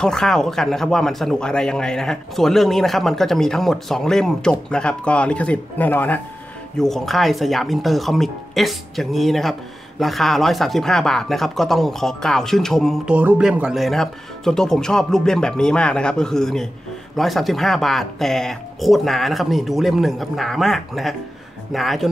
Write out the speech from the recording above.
คร่าวๆก็กันนะครับว่ามันสนุกอะไรยังไงนะฮะส่วนเรื่องนี้นะครับมันก็จะมีทั้งหมด 2 เล่มจบนะครับก็ลิขสิทธิ์แน่นอนฮะ อยู่ของค่ายสยามอินเตอร์คอมิก S อย่างนี้นะครับราคา 135 บาทนะครับก็ต้องขอกล่าวชื่นชมตัวรูปเล่มก่อนเลยนะครับส่วนตัวผมชอบรูปเล่มแบบนี้มากนะครับก็คือนี่135 บาทแต่โคตรหนานะครับนี่ดูเล่มหนึ่งครับหนามากนะฮะ หนาจน